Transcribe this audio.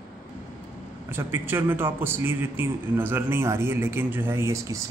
अच्छा, पिक्चर में तो आपको स्लीव इतनी नज़र नहीं आ रही है, लेकिन जो है ये इसकी।